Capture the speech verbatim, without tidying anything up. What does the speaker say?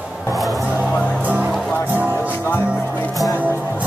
That's why we put no parking on the other side, which made sense.